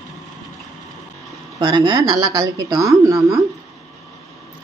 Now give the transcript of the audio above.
பாருங்கள், நல்லா கலக்கிட்டோம் நாம்.